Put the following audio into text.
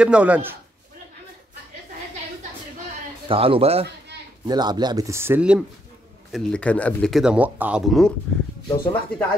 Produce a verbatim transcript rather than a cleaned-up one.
جبنه ولانشون. تعالوا بقى نلعب لعبه السلم اللي كان قبل كده موقع أبو نور. لو سمحتي تعالي.